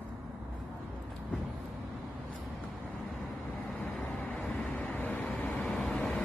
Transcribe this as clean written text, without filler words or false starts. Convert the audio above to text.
(no speech)